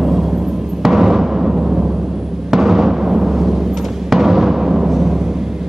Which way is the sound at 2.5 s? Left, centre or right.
Centre.